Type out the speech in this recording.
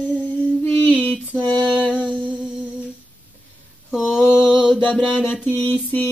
Odabrana ti si.